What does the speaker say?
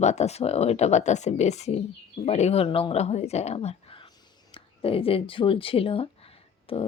বাতাস হয়, ওইটা বাতাসে বেশি বাড়িঘর নোংরা হয়ে যায় আমার। তো এই যে ঝুলছিল, তো।